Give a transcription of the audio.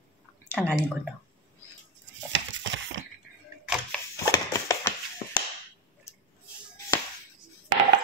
Tanggalin ko to.